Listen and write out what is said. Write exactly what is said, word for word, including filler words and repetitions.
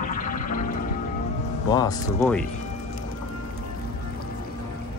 わあ、すごい。